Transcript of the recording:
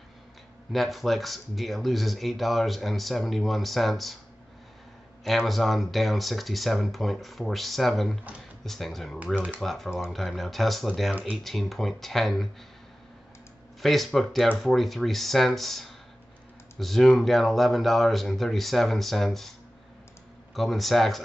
Netflix loses $8.71. Amazon down 67.47. This thing's been really flat for a long time now. Tesla down 18.10. Facebook down 43 cents. Zoom down $11.37. Goldman Sachs